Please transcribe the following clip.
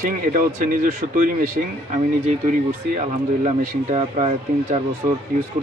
এটা হচ্ছে নিজস্ব তৈরি মেশিন, আমি নিজেই তৈরি করছি। আলহামদুলিল্লাহ মেশিনটা প্রায় 3-4 বছর ইউজ।